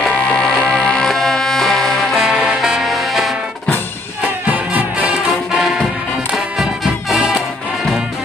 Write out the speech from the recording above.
(no speech)